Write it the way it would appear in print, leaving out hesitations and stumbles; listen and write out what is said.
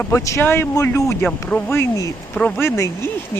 Пробачаємо людям провини їхні.